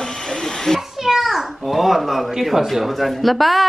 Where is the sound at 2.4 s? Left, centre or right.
Centre.